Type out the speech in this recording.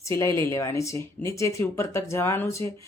સિલાઈ લઈ લેવાની છે. નીચેથી ઉપર તક જવાનું છે.